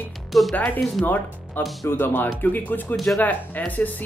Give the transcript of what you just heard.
तो that is not up to the mark, क्योंकि कुछ कुछ जगह ऐसे।